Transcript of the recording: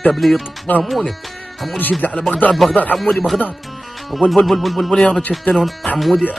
تبليط فهموني. حمودي شد على بغداد بغداد حمودي بغداد. ول ول ول ول ول يابا تشتلون حمودي.